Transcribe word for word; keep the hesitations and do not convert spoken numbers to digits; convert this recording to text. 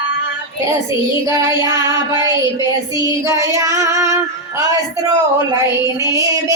પેસી ગયા ભાઈ, પેસી ગયા, અસ્ત્રો લઈને.